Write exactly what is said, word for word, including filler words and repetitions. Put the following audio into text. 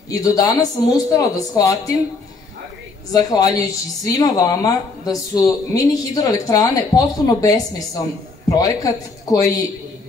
I do danas sam uspela da shvatim, zahvaljujući svima vama, da su mini hidroelektrane potpuno besmislen projekat koji